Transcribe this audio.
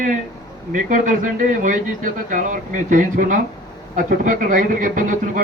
మీకు కూడా తెలుసండి, మోయజీ చేత చాలా వరకు మేము చేయించుకున్నాం. ఆ చుట్టుపక్కల రైతులకు ఇబ్బంది వచ్చిన.